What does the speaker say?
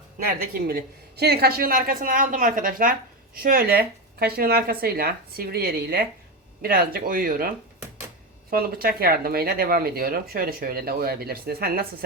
Nerede kim bilir. Şimdi kaşığın arkasını aldım arkadaşlar. Şöyle kaşığın arkasıyla, sivri yeriyle birazcık oyuyorum. Sonra bıçak yardımıyla devam ediyorum. Şöyle şöyle de oyabilirsiniz. Hani nasıl.